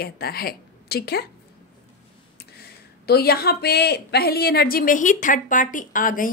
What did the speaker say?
कहता है, ठीक है। तो यहाँ पे पहली एनर्जी में ही थर्ड पार्टी आ गई।